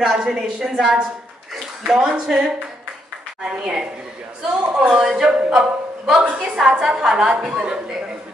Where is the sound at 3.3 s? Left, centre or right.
Centre.